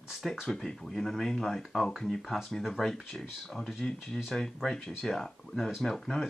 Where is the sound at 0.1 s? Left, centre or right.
Centre.